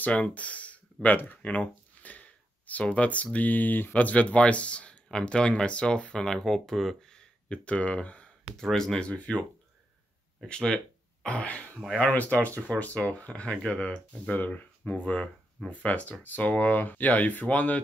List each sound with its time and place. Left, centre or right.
0.0 s speech: left
1.0 s speech: left
6.2 s speech: centre
7.4 s speech: left
8.5 s speech: centre; by 9.5 s left
10.5 s speech: centre
11.2 s speech: left